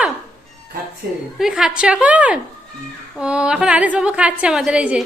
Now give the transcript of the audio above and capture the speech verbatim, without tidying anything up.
খাচ্ছে। তুমি খাচ্ছ এখন? ও, এখন আরিস বাবু খাচ্ছে আমাদের, এই যে।